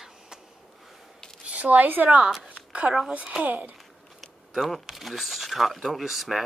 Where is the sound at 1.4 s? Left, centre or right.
Right.